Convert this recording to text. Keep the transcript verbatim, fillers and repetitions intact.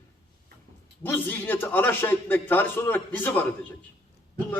Bu zihniyeti alaşağı etmek tarihsel olarak bizi var edecek. Bunlar